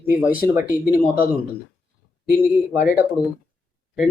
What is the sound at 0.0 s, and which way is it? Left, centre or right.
Speech, centre.